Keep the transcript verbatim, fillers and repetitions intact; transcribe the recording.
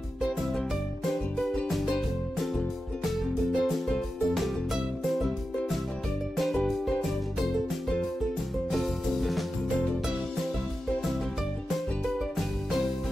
(no speech)